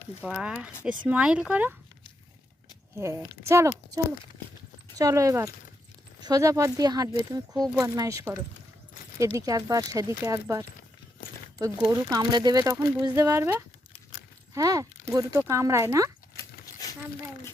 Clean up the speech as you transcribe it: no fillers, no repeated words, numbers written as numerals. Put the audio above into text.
বাহ, স্মাইল করো। হ্যাঁ, চলো চলো চলো, এবার সোজা পথ দিয়ে হাঁটবে। তুমি খুব বদমাইশ করো, এদিকে একবার সেদিকে একবার। ওই গরু কামড়ে দেবে তখন বুঝতে পারবে। হ্যাঁ, গরু তো কামড়ায় না।